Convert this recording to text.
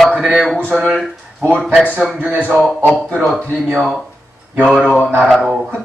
그들의 후손을 백성 중에서 엎드러뜨리며 여러 나라로.